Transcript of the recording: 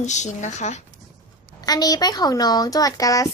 ชิ้นนะคะ อันนี้เป็นของน้องจังหวัดกาฬ